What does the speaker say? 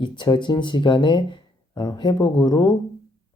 잊혀진 시간의 회복으로.